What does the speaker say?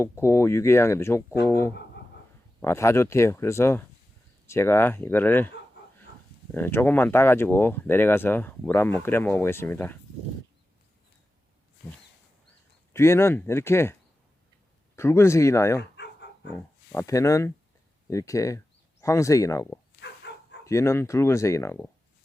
좋고 위궤양에도 좋고 다 좋대요. 그래서 제가 이거를 조금만 따가지고 내려가서 물 한번 끓여 먹어 보겠습니다. 뒤에는 이렇게 붉은색이 나요. 앞에는 이렇게 황색이 나고 뒤에는 붉은색이 나고.